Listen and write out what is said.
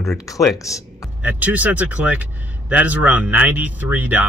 Clicks. At 2 cents a click, that is around $93.